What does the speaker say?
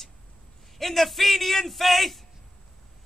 In the Fenian faith.